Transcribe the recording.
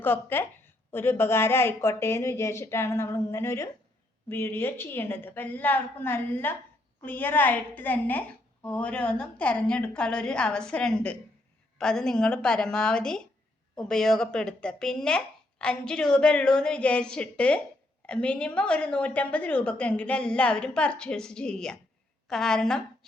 ഒക്കെ ഒരു ഉപകാരം ആയിക്കോട്ടെ എന്ന് വിചാരിച്ചിട്ടാണ് നമ്മൾ ഇങ്ങനെ ഒരു വീഡിയോ ചെയ്യണത്. അപ്പോൾ എല്ലാവർക്കും നല്ല ക്ലിയർ ആയിട്ട് തന്നെ ഓരോന്നും തിരഞ്ഞെടുക്കാനുള്ളൊരു അവസരമുണ്ട്. അപ്പം അത് നിങ്ങൾ പരമാവധി ഉപയോഗപ്പെടുത്തുക. പിന്നെ 5 രൂപ ഉള്ളൂ എന്ന് വിചാരിച്ചിട്ട് മിനിമം ഒരു 150 രൂപക്കെങ്കിലും എല്ലാവരും പർച്ചേസ് ചെയ്യുക. കാരണം